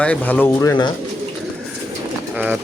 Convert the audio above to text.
ভালো উড়ে না।